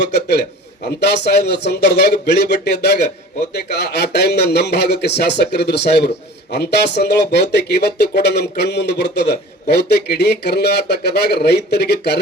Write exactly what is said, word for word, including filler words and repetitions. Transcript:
ಅಂತೇಳಿ. ಅಂತ ಸಾಹೇಬ ಸಂದರ್ಭದಾಗ ಬಿಳಿ ಬಟ್ಟೆ ಇದ್ದಾಗ ಬಹುತೇಕ ಆ- ಆ ಟೈಮ್ ನಮ್ಮ ಭಾಗಕ್ಕೆ ಶಾಸಕರಿದ್ರು ಸಾಹೇಬರು. ಅಂತ ಸಂದರ್ಭ ಬಹುತೇಕ ಇವತ್ತು ಕೂಡ ನಮ್ ಕಣ್ಮುಂದೆ ಬರ್ತದ. ಬಹುತೇಕ ಇಡೀ ಕರ್ನಾಟಕದಾಗ ರೈತರಿಗೆ.